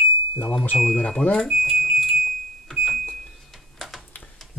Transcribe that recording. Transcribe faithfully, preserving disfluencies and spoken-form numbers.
La vamos a volver a poner.